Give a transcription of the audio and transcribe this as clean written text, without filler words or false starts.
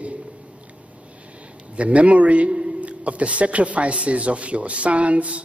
The memory of the sacrifices of your sons.